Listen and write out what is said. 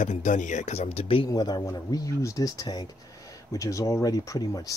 Haven't done it yet because I'm debating whether I want to reuse this tank, which is already pretty much